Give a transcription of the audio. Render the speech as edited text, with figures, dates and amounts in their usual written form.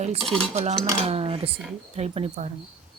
சிம்பிளான recipe, try பண்ணி பாருங்கள்.